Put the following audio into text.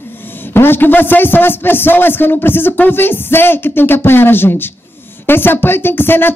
Eu acho que vocês são as pessoas que eu não preciso convencer que tem que apoiar a gente. Esse apoio tem que ser natural.